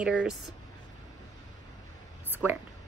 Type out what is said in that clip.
Meters squared.